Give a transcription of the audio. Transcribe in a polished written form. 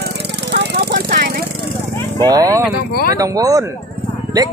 เขาพ่นทรายไหม บอไม่ต้องพ่นเล็ก